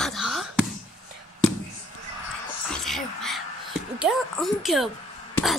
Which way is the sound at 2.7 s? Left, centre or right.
Centre.